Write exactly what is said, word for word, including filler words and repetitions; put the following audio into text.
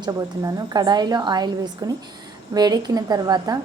చూపించబోతున్నాను. కడాయిలో ఆయిల్ వేసుకుని వేడెక్కిన తర్వాత.